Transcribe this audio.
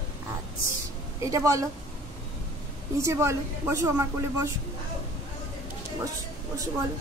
আচ্ছা, এটা বলো, নিচে বলো, বসো আমার কোলে, বসো বসো বসো, বলো।